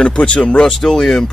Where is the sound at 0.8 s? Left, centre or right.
Centre.